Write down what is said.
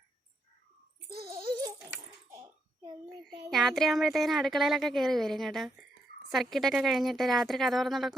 രാത്രിയാകുമ്പോഴത്തേനും അടുക്കളയിലൊക്കെ കയറി വരും കേട്ടോ. സർക്കിട്ടൊക്കെ കഴിഞ്ഞിട്ട് രാത്രി കഥ തുറന്ന്.